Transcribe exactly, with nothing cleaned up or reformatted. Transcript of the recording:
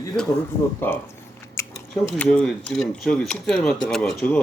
이래 고를 필요 없다. 성수 저기 지금 저기 식자재마트 가면 저거.